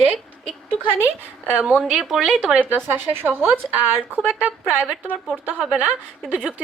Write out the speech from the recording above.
একটুখানি মন দিয়ে পড়লেই তোমার A+ আসা সহজ। আর খুব একটা প্রাইভেট তোমার পড়তে হবে না, কিন্তু যুক্তি।